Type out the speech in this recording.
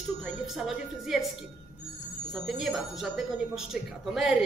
Tutaj, nie w salonie fryzjerskim. Poza tym nie ma tu żadnego nieboszczyka. To Mary.